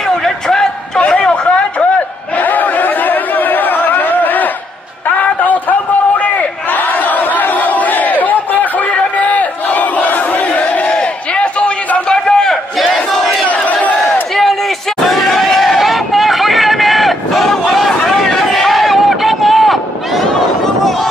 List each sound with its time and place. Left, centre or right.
0.2 s a sound: centre
2.3 s chatter: left
5.0 s crowd: left
10.6 s battle cry: left
12.1 s a sound: centre
12.7 s battle cry: centre
13.5 s crowd: left
14.3 s battle cry: centre
15.0 s hubbub: centre